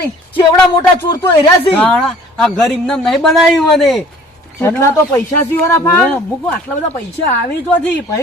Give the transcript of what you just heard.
ચેવડા મોટા ચોર તો હેર્યા છે. આ ઘર એમને નહીં બનાવ્યું મને. કેટલા તો પૈસા છે ઓના પાન. મૂકો, આટલા બધા પૈસા આવી તો ભાઈ.